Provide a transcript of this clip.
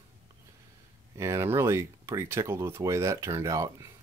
And I'm really pretty tickled with the way that turned out.